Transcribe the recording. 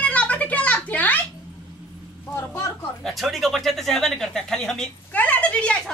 लाबे त के लाबते आय बड़ बड़ कर। छोड़ी के पठेते से हेबे नहीं करते, खाली हम ही कैला त डिडिया।